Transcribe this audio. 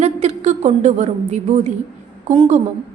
இல்லத்திற்கு கொண்டு வரும் விபூதி, குங்குமம்.